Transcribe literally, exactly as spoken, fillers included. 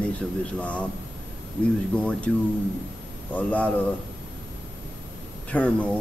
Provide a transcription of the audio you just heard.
Nation of Islam. We was going through a lot of turmoil.